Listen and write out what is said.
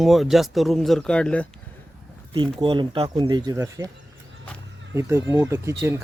जास्त रूम जर काढलं, तीन कॉलम टाकून द्यायचे असे. इथं एक मोठं किचन.